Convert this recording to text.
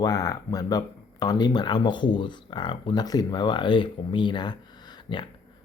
ว่าเหมือนแบบตอนนี้เหมือนเอามาขู่คุณทักษิณไว้ว่า เอ้ยผมมีนะ เนี่ย